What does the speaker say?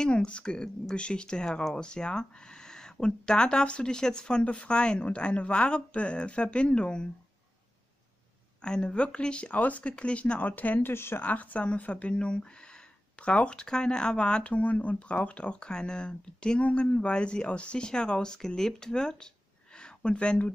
Bedingungsgeschichte heraus, ja. Und da darfst du dich jetzt von befreien und eine wahre Verbindung, eine wirklich ausgeglichene, authentische, achtsame Verbindung braucht keine Erwartungen und braucht auch keine Bedingungen, weil sie aus sich heraus gelebt wird. Und wenn du